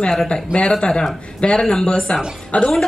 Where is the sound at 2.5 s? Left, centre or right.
Left.